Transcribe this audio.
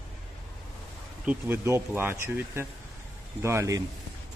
Тут ви доплачуєте. Далі.